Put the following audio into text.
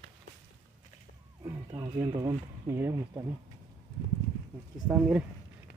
Estamos viendo dónde. Miremos también. Aquí está, mire.